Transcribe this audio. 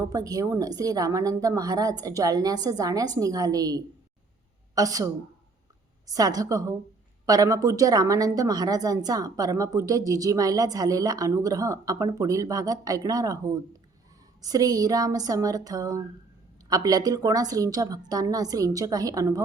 घेऊन श्री रामानंद महाराज जालन्यास जाण्यास निघाले. असो. साधक हो, परमपूज्य रामानंद महाराजांचा परमपूज्य जिजीमाईला झालेला अनुग्रह आपण पुढील भागात ऐकणार आहोत. श्री राम समर्थ. आपल्यातील कोणा श्रींच्या भक्तांना श्रींचे काही अनुभव.